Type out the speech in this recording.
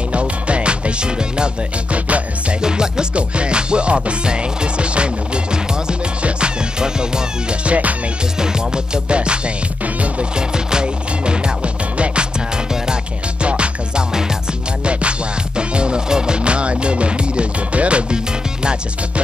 No thing. They shoot another in cold blood and say, Yo, Black, let's go hang. We're all the same. It's a shame that we're just pawns in a chess game. But the one who your checkmate is the one with the best aim. And when the game he played, he may not win the next time. But I can't talk, cause I might not see my next rhyme. The owner of a 9mm, you better be. Not just for